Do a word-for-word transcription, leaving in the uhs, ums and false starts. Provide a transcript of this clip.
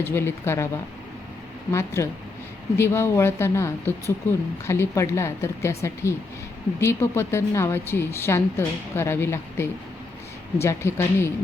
प्रज्वलित करावा. मात्र दिवा ओवाळताना तो चुकून खाली पडला तर त्यासाठी दीपपतन नावाची शांत करावी लागते. ज्या ठिकाणी.